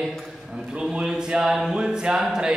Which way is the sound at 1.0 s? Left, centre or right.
Centre.